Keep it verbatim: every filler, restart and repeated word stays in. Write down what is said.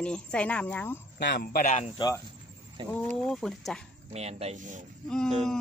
นี่ใส่น้ำยัง น้ำบาดาลเจาะ โอ้ฝุ่นจ้ะ แมนใดนี่ อืม